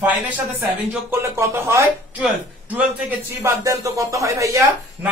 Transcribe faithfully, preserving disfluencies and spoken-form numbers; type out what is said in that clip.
Five এর সাথে seven যোগ করলে কত হয়? টুয়েলভ। টুয়েলভ থেকে থ্রি বাদ দেন তো কত হয় ভাইয়া?